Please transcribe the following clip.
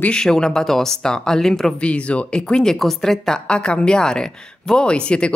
Subisce una batosta all'improvviso e quindi è costretta a cambiare. Voi siete